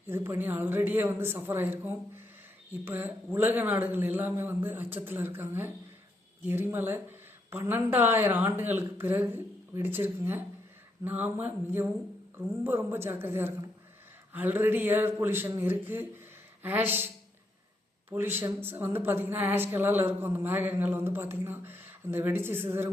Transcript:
இது பண்ணி ஆல்ரெடியே வந்து சஃபர் ஆகிருக்கோம். இப்போ உலக நாடுகள் எல்லாமே வந்து அச்சத்தில் இருக்காங்க. எரிமலை 12,000 ஆண்டுகளுக்கு பிறகு வெடிச்சிருக்குங்க. நாம் மிகவும் ரொம்ப ரொம்ப ஜாக்கிரதையாக இருக்கணும். Already air pollution இருக்குது. ஆஷ் பொல்யூஷன்ஸ் வந்து பார்த்திங்கன்னா ஆஷ் கலரில் இருக்கும் அந்த மேகங்கள் வந்து பார்த்திங்கன்னா அந்த வெடித்து சிதறும்.